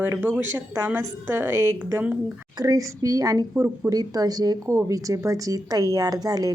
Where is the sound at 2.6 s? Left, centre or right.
Right.